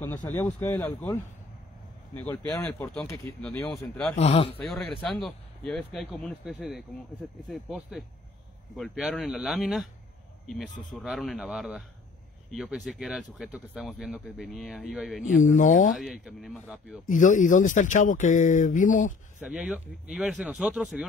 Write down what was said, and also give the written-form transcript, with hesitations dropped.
Cuando salí a buscar el alcohol, me golpearon el portón donde íbamos a entrar. Ajá. Cuando estaba yo regresando, ya ves que hay como una especie de, como ese poste, golpearon en la lámina y me susurraron en la barda. Y yo pensé que era el sujeto que estábamos viendo que venía, iba y venía, pero no había nadie y caminé más rápido. ¿Y dónde está el chavo que vimos? Se había ido, iba a irse nosotros, se dio.